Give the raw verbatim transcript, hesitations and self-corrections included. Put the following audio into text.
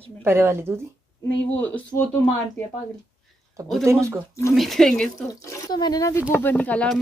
पहले वाली दूधी? नहीं, वो वो तो मार दिया पागल। तब वो तो उसको मम्मी देंगे इसको। तो मैंने ना अभी गोबर निकाला।